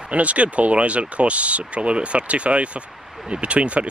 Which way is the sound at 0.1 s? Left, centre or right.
Right.